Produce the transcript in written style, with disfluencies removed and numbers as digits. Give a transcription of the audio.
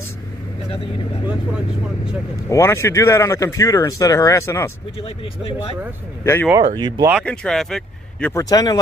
There's nothing you can do about it. Well, that's what I just wanted to check in. Well, why don't you do that on a computer instead of harassing us? Would you like me to explain why? Harassing you. Yeah, you are. You're blocking traffic. You're pretending